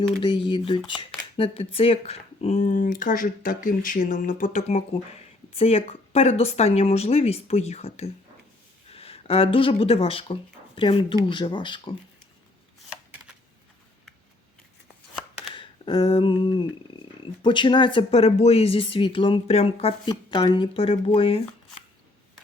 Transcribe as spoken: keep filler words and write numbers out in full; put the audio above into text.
Люди їдуть. Знаєте, це як м, кажуть таким чином на Потокмаку. Це як передостання можливість поїхати. Е, Дуже буде важко. Прям дуже важко. Ем, починаються перебої зі світлом, прям капітальні перебої.